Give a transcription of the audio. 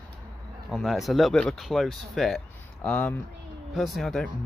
On there, it's a little bit of a close fit. Personally, I don't